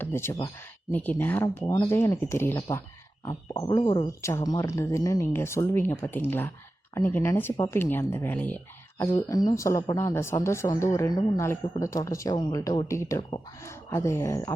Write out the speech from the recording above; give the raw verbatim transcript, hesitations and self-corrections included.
இருந்துச்சுப்பா, இன்றைக்கி நேரம் போனதே எனக்கு தெரியலப்பா, அப் அவ்வளோ ஒரு உற்சாகமாக இருந்ததுன்னு நீங்கள் சொல்லுவீங்க பார்த்தீங்களா? அன்றைக்கி நினச்சி பார்ப்பீங்க அந்த வேலையை. அது இன்னும் சொல்லப்போனால் அந்த சந்தோஷம் வந்து ஒரு ரெண்டு மூணு நாளைக்கு கூட தொடர்ச்சியாக உங்கள்கிட்ட ஒட்டிக்கிட்டு இருக்கும். அது.